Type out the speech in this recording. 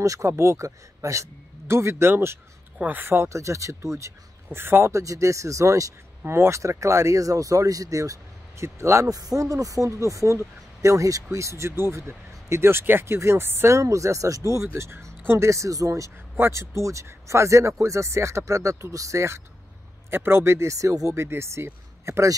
Com a boca, mas duvidamos com a falta de atitude, com falta de decisões. Mostra clareza aos olhos de Deus que lá no fundo, no fundo do fundo, tem um resquício de dúvida. E Deus quer que vençamos essas dúvidas com decisões, com atitude, fazendo a coisa certa para dar tudo certo. É para obedecer, eu vou obedecer. É para